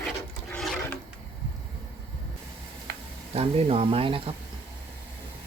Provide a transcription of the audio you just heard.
ตามด้วยหน่อไม้นะครับ